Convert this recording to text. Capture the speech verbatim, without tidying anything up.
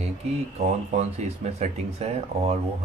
कि कौन कौन सी इसमें सेटिंग्स हैं और वो।